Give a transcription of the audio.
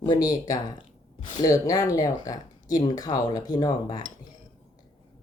มื้อนี้ก็เลิกงานแล้วก็กินข้าวละพี่น้องบาดนี้